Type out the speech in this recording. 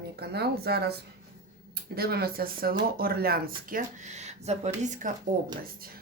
Мій канал. Зараз дивимося село Орлянське, Запорізька область.